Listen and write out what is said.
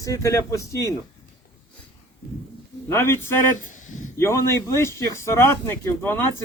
Спасителя постійно. Навіть серед його найближчих соратників 12.